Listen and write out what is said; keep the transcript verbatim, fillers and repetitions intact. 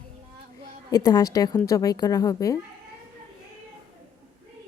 এই তো হাঁসটা এখন জবাই করা হবে।